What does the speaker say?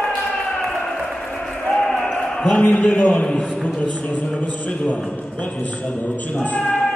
Kamil Dygoń skutecznie z lewego skrzydła, 20-13.